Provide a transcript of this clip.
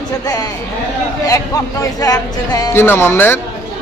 এক ঘন্টা হয়েছে আনছে। কি নাম আপনার?